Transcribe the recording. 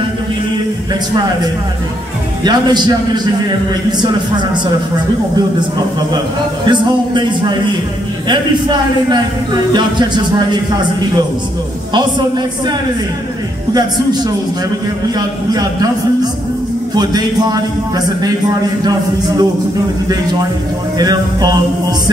Gonna be here next Friday. Y'all make sure y'all get up in here everywhere. You tell a friend, I tell a friend. We're gonna build this motherfucker up. This home base right here. Every Friday night, y'all catch us right here at Casamigos. Also next Saturday, we got two shows, man. We out Dumfries for a day party. That's a day party in Dumfries, a little community day joint. And then on